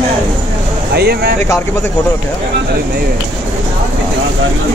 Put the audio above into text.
आइए ma'am. Car के पास एक फोटो रखे हैं। अरे नहीं।